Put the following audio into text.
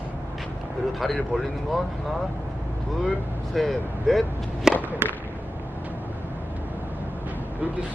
그리고 다리를 벌리는 건 하나, 둘, 셋, 넷. 이렇게.